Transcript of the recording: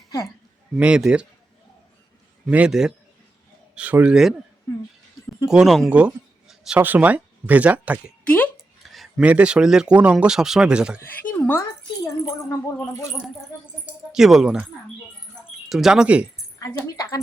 হ্যাঁ। মেয়েদের শরীরের কোন অঙ্গ সবসময় ভেজা থাকে? কি? মেয়েদের শরীরের কোন অঙ্গ সবসময় ভেজা থাকে? এই মা, কি? আমি বলবো না, বলবো না, বলবো না। যা, যা, যা, যা, যা। কি বলবো না? না, আমি বলবো না। তুমি জানো কি? আজ আমি টাকা।